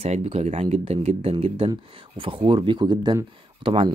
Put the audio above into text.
سعيد بيكم يا جدعان جدا جدا جدا، وفخور بيكم جدا. وطبعا.